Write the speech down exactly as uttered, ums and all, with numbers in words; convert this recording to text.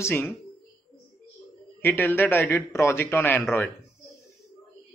Using, he tell that I did project on Android.